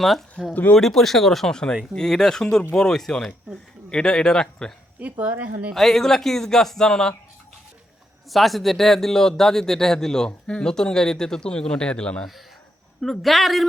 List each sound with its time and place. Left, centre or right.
0.0 s speech: centre
4.9 s speech: right
5.7 s speech: centre
8.3 s speech: centre
13.0 s speech: centre